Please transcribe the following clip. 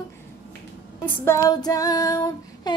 Bow down.